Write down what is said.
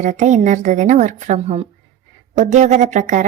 ಇರುತ್ತೆ, ಇನ್ನರ್ಧ ದಿನ work from home. ಉದ್ಯೋಗದ ಪ್ರಕಾರ.